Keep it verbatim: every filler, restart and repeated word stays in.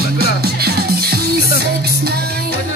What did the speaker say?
Three, six, nine.